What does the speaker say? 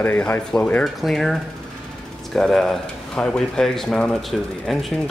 A high flow air cleaner. It's got a highway pegs mounted to the engine.